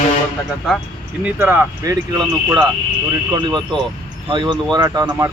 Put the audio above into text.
ಅಂತಕ್ಕಂಥ ಇನ್ನಿತರ ಬೇಡಿಕೆಗಳನ್ನು ಕೂಡ ಇವರು ಇಟ್ಕೊಂಡು ಇವತ್ತು ಈ ಒಂದು ಹೋರಾಟವನ್ನು ಮಾಡ್ತಾರೆ.